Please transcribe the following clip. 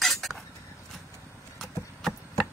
(no speech)